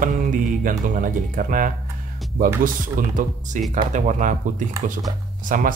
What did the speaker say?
Di gantungan aja nih karena bagus untuk si kartu warna putih, gue suka. Sama.